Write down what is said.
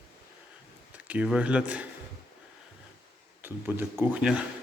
Такий вигляд. Тут буде кухня.